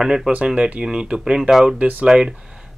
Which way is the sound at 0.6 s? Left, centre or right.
Right.